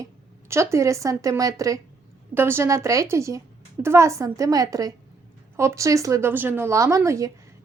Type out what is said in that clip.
4 см, довжина третьої 2 см. Обчисли довжину ламаної.